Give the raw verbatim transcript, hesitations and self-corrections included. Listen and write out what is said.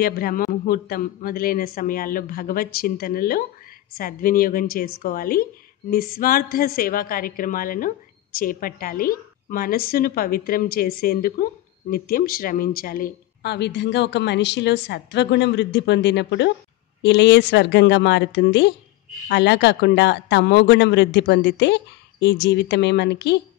బ్రహ్మ ముహూర్తం మొదలైన సమయాల్లో భగవత్ చింతనలో సద్వినియోగం చేసుకోవాలి. నిస్వార్థ సేవా కార్యక్రమాలను చేపట్టాలి. మనస్సును పవిత్రం చేసేందుకు నిత్యం శ్రమించాలి. ఆ విధంగా ఒక మనిషిలో సత్వగుణం వృద్ధి పొందినప్పుడు ఇలయే స్వర్గంగా మారుతుంది. అలా కాకుండా తమోగుణం వృద్ధి పొందితే ఈ జీవితమే మనకి.